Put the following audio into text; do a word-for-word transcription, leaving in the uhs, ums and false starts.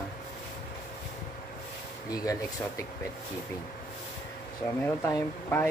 Legal exotic pet keeping. So, meron tayong five.